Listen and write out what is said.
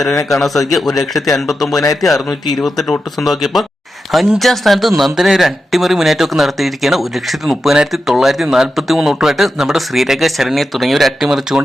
കാണാൻ സാധിക്കുക. 1,59,628 വോട്ട് സ്വന്തമാക്കിയപ്പോൾ അഞ്ചാം സ്ഥാനത്ത് നന്ദന ഒരു അട്ടിമറി മുന്നേറ്റമൊക്കെ നടത്തിയിരിക്കുകയാണ്. 1,30,943 വോട്ടുമായിട്ട് നമ്മുടെ ശ്രീരേഖ, ശരണ്യ തുടങ്ങിയവരെ അട്ടിമറിച്ചുകൊണ്ട്.